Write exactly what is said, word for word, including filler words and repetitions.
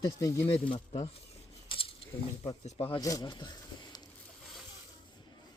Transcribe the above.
Patatesten yemedim hatta. Kırmızı patates bakacağız artık.